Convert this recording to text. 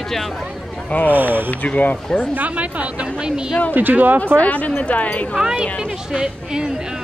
Jump. Oh, did you go off course? Not my fault. Don't blame me. No, Did you go off course? Add in the diagonal. I finished it and.